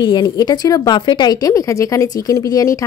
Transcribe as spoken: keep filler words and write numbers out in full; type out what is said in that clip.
বিরিয়ানি। এটা ছিল buffet item, এখানে যেখানে চিকেন বিরিয়ানি।